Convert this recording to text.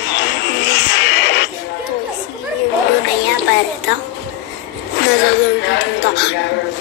तो इसीलिए वीडियो नहीं आ पा रहा था, इतना ज़्यादा एडिटिंग था।